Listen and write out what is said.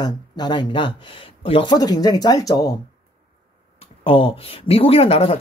나라입니다. 역사도 굉장히 짧죠. 미국이란 나라.